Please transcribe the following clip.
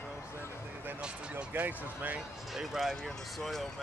You know what I'm saying? These niggas ain't no studio gangsters, man. They right here in the soil, man.